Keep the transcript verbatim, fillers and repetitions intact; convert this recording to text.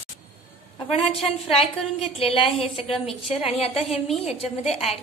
आपण हा छान फ्राय करून घेतलेला आहे सगळं मिक्सचर आणि आता हे मी ह्याच्यामध्ये ॲड.